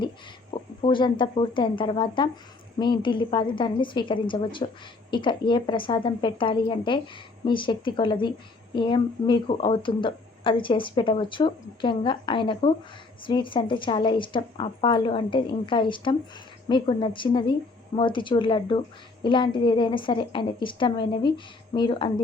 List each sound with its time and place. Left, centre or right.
0.8 s speech: left